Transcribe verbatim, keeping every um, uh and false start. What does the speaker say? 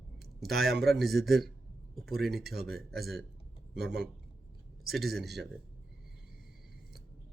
দায় আমরা নিজেদের উপরে নিতে হবে as a normal citizen হিসাবে।